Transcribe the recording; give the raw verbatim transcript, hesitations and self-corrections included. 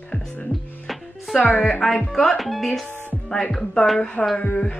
person. So I got this like boho